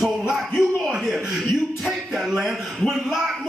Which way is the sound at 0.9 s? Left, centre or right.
Centre.